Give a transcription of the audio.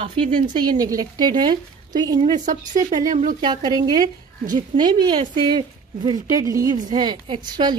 काफ़ी दिन से ये निगलेक्टेड है, तो इनमें सबसे पहले हम लोग क्या करेंगे, जितने भी ऐसे विल्टेड लीव्स हैं, एक्स्ट्रा।